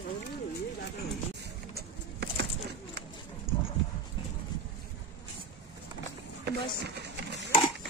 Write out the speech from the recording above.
बस।